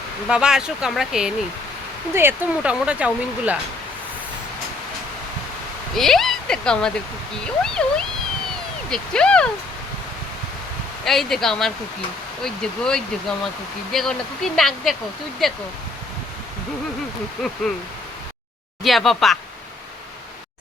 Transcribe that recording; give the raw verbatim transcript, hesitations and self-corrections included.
বাবা আসুক, আমরা খেয়ে নিই। কিন্তু এত মোটা মোটা চাউমিনগুলা। এই দেখো আমাদের কুকি, ওই ওই দেখছো? এই দেখো আমার কুকি, ওই দেখো, ওই দেখো আমার কুকি, দেখো না কুকি নাক দেখো, তুই দেখো। জিয়া বাবা।